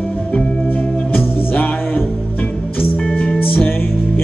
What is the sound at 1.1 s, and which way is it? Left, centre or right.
Music, left.